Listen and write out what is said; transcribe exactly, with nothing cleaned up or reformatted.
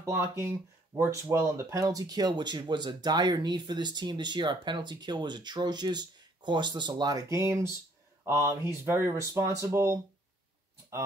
Blocking, works well on the penalty kill, which was a dire need for this team this year. Our penalty kill was atrocious, cost us a lot of games. Um, he's very responsible.